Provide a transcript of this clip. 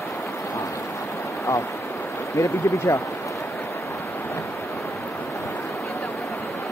हाँ आओ मेरे पीछे पीछे आओ।